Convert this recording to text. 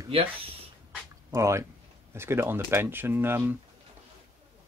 Yes. All right, let's get it on the bench and